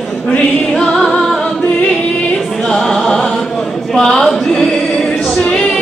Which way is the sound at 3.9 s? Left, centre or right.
Centre.